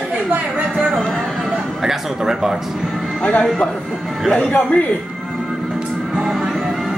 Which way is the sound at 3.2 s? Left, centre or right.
Left.